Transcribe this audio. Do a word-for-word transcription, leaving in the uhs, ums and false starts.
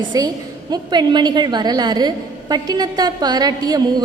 இசை, முப்பெண்மணிகள் வரலாறு, பட்டினத்தார் பாராட்டிய மூவர்.